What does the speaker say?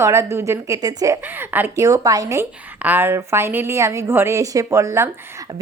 ওরা দুজন কেটেছে, আর কেউ পায় নাই। আর ফাইনালি আমি ঘরে এসে পড়লাম।